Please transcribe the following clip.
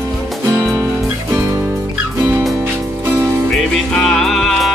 Baby, I.